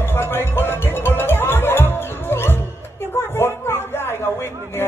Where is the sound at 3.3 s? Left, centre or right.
Left.